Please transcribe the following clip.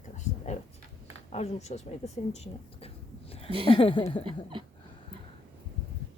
Arkadaşlar evet. Arzu, bu çalışmayı da senin için yaptık.